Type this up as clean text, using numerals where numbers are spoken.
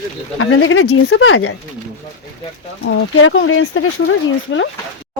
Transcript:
আপনাদের এখানে জিন্সও পাওয়া যায়? ও, কিরকম রেঞ্জ থেকে শুরু জিন্সগুলো?